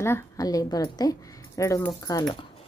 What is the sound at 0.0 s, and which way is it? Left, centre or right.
A woman's voice, centre.